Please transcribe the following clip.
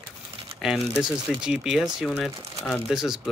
And this is the GPS unit. This is